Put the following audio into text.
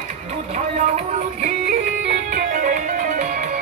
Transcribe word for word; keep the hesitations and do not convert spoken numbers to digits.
दूधया घी के।